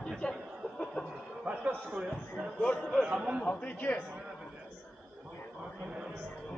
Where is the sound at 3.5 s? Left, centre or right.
Left.